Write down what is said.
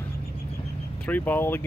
Three ball again.